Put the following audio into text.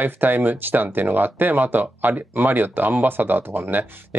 イフタイムチタンっていうのがあって、あと、マリオットアンバサダーとかもね、